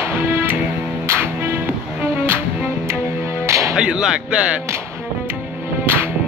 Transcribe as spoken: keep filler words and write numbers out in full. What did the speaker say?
How you like that?